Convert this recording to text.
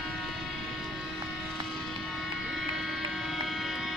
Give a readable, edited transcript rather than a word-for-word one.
(no speech)